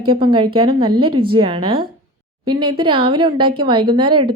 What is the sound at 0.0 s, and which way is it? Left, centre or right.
Speech, right.